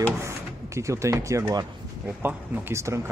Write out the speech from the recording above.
O que que eu tenho aqui agora? Opa, não quis trancar.